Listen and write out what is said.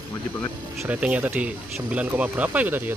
Wajib banget. Ratingnya tadi 9, berapa itu tadi ya?